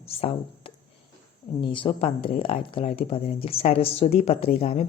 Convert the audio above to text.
South. 1915, 1915 Saraswati Patrika.